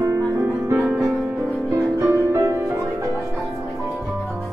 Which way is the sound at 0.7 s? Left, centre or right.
Right.